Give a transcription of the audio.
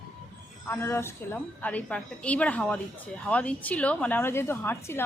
আনারস খেলাম। আর এই পার্কটা এইবার হাওয়া দিচ্ছে, হাওয়া দিচ্ছিল, মানে আমরা যেহেতু হাঁটছিলাম।